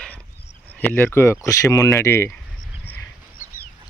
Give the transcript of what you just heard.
ಎಲ್ಲರಿಗೂ ಕೃಷಿ ಮುನ್ನಡಿ.